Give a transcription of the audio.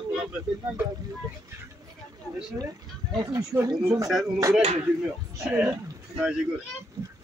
Nasıl iş gördün? Sen onu bırakma, girmiyor. Sadece gör.